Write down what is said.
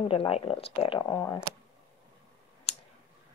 Maybe the light looks better on.